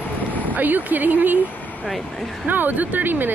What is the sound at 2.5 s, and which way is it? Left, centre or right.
Speech, right.